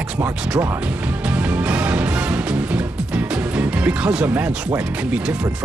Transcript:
X Marks Dry. Because a man's sweat can be different from